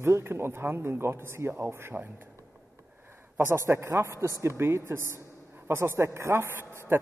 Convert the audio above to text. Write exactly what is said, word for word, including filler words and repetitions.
Wirken und Handeln Gottes hier aufscheint. Was aus der Kraft des Gebetes, was aus der Kraft der